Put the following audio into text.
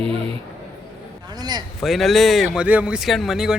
Finally ಮದುವೆ ಮುಗಿಸ್ಕೊಂಡು ಮನೆಗೆ.